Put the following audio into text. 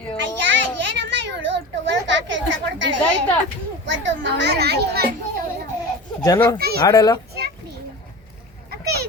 ಅಯ್ಯ, ಏನಮ್ಮ ಇವಳು ಟುವಲ್ಕ ಕೆಲಸ ಕೊಡ್ತಾಳೆ, ಒಂದು ಮಹಾರಾಣಿ ಮಾಡ್ಬಿಟ್ಟವಳು. ಜನು, ಹಾಡೆಲ್ಲ. ಅಕ್ಕ.